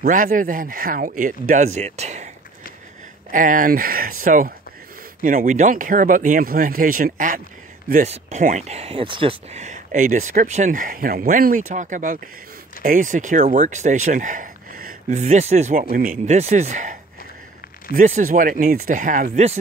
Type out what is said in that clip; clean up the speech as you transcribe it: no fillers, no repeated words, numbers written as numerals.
rather than how it does it. And so, you know, we don't care about the implementation at this point. It's just a description. You know, when we talk about a secure workstation, this is what we mean. This is what it needs to have. This